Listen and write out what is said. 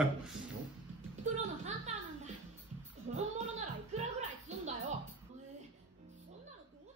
プロのハンターなんだ。本物ならいくらぐらいすんだよ。そんなのどう。